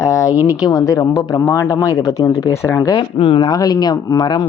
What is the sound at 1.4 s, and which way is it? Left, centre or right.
Speech, left.